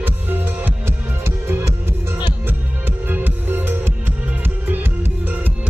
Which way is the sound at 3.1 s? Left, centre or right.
Right.